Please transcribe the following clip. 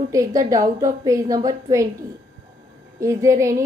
Take the doubt of page number 20. Is there any